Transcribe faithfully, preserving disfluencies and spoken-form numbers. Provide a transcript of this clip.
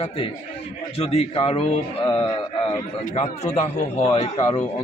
যদি কারো গাত্রদাহ হয়, কারো।